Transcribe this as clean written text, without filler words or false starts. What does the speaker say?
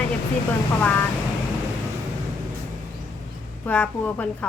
FC เบิ่งเพราะว่า เพื่อผู้เพิ่นเข